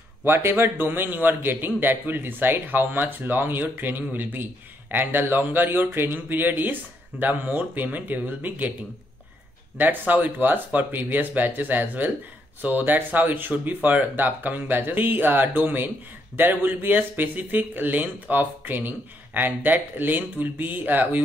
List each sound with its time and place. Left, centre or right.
0.2 s speech: right
9.8 s speech: right